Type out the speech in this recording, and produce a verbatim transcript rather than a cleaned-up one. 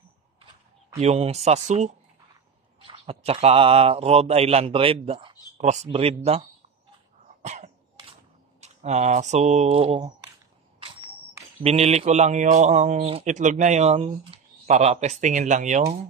Yung Sasu at saka Rhode Island Red, crossbreed na. Uh, so binili ko lang yung itlog na yon para testingin lang yung.